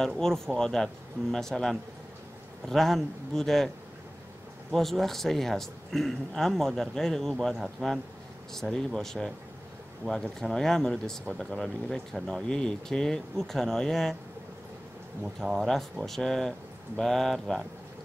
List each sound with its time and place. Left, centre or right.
0.2 s speech: centre
4.7 s speech: centre
15.2 s speech: centre
16.1 s speech: centre